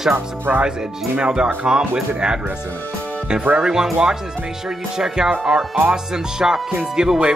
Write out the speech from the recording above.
shopsurprise@gmail.com with an address in it. And for everyone watching this, make sure you check out our awesome Shopkins giveaway.